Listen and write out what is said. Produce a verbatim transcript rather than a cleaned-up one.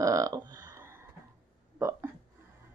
Ugh. But.